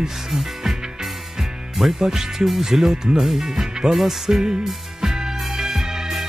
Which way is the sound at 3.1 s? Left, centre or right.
Centre.